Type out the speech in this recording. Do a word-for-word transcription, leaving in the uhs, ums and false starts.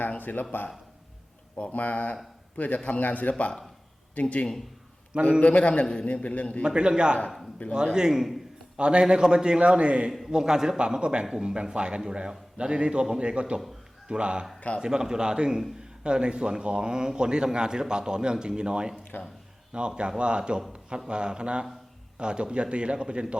ทางศิลปะ ออกมาเพื่อจะทำงานศิลปะจริงๆ มัน โดยโดยไม่ทำอย่างอื่นนี่เป็นเรื่องที่ มันเป็นเรื่องยาก เป็นเรื่องยาก ยิ่งเอ่อในในความเป็นจริงแล้วนี่วงการศิลปะมันก็แบ่งกลุ่มแบ่งฝ่ายกันอยู่แล้ว แล้วทีนี้ตัวผมเองก็จบจุฬา ครับ ศิลปกรรมจุฬาซึ่งเอ่อในส่วนของคนที่ทำงานศิลปะต่อเนื่องจริงมีน้อย ครับ นอกจากว่าจบคณะคณะเอ่อจบปริญญาตรีแล้วก็ไปเรียนต่อ